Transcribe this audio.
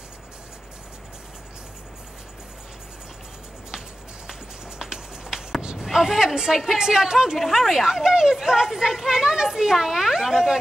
Oh, for heaven's sake, Pixie, I told you to hurry up. I'm going as fast as I can, honestly I am.